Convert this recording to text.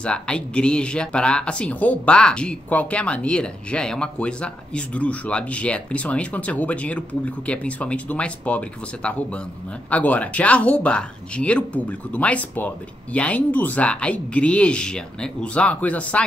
A igreja para, assim, roubar de qualquer maneira já é uma coisa esdrúxula, abjeta, principalmente quando você rouba dinheiro público, que é principalmente do mais pobre que você tá roubando, né? Agora, já roubar dinheiro público do mais pobre e ainda usar a igreja, né, usar uma coisa sagrada